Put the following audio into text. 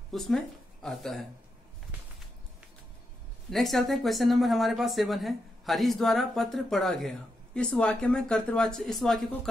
उसमें आता है। नेक्स्ट चलते हैं, क्वेश्चन नंबर हमारे पास 7 है, हरीश द्वारा पत्र पढ़ा गया। इस वाक्य में कर्तृवाच्य, इस वाक्य को।